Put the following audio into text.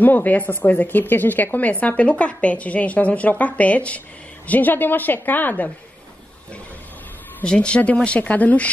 Mover essas coisas aqui, porque a gente quer começar pelo carpete, gente. Nós vamos tirar o carpete. A gente já deu uma checada. A gente já deu uma checada no